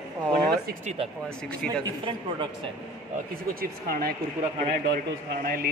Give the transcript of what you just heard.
और 160 तक। 160 तक। डिफरेंट प्रोडक्ट्स हैं। किसी को चिप्स खाना है, कुरकुरा खाना है, डोरिटोस खाना है,